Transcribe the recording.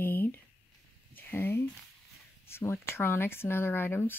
Okay. Some electronics and other items.